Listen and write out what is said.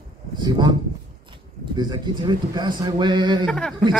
Simón, desde aquí se ve tu casa, güey.